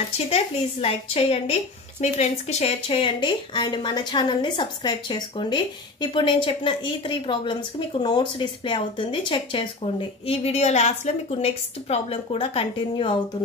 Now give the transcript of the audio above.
నచ్చితే please like చేయండి, మీ ఫ్రెండ్స్కి షేర్ చేయండి అండ్ మన ఛానల్ని సబ్స్క్రైబ్ చేసుకోండి. ఇప్పుడు నేను చెప్పిన ఈ 3 ప్రాబ్లమ్స్కి మీకు నోట్స్ డిస్ప్లే అవుతుంది, చెక్ చేసుకోండి. ఈ వీడియో లాస్ట్లో మీకు నెక్స్ట్ ప్రాబ్లం కూడా కంటిన్యూ అవుతుంది.